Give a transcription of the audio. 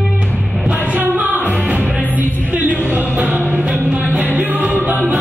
Пачама просить, Люба моя, Люба.